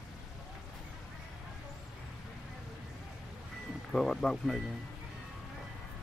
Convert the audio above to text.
ក៏អត់បើកភ្នែក។